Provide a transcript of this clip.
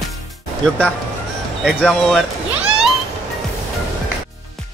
Yukta, exam over.